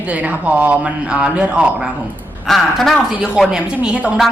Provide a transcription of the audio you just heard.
เลยนะครับพอมันเลือดออกนะครับผมทางด้านของซิลิโคนเนี่ยไม่ใช่มีแค่ตรงดั้ง